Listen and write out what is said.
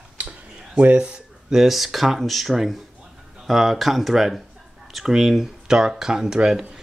With this cotton string, cotton thread. It's green, dark cotton thread.